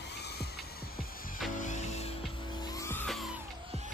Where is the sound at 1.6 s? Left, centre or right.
Left.